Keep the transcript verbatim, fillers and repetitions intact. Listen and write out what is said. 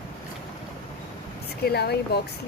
इसके अलावा ये बॉक्स।